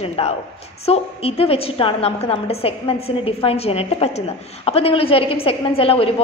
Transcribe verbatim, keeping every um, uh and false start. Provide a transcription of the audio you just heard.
ഉണ്ടാവും. സോ ഇത് വെച്ചിട്ടാണ് നമുക്ക് നമ്മുടെ സെഗ്മെൻറ്റ്സിനെ ഡിഫൈൻ ചെയ്യാനായിട്ട് പറ്റുന്നത്. അപ്പോൾ നിങ്ങൾ വിചാരിക്കും സെഗ്മെൻറ്റ്സ് എല്ലാം ഒരുപോലെ.